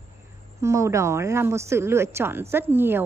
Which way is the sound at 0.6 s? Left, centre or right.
Centre.